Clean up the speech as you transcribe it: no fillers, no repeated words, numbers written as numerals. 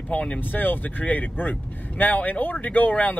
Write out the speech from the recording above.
Upon themselves to create a group. Now, in order to go around the